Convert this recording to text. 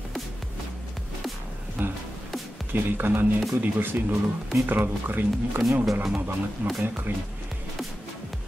Nah, kiri kanannya itu dibersihin dulu. Ini terlalu kering, ini kayaknya udah lama banget makanya kering.